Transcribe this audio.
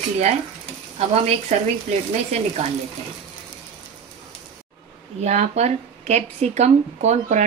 लिया है। अब हम एक सर्विंग प्लेट में इसे निकाल लेते हैं। यहाँ पर कैप्सिकम कॉर्न पराठा।